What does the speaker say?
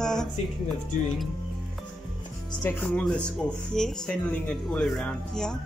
I'm thinking of doing, stacking all this off, Yes. Paneling it all around. Yeah.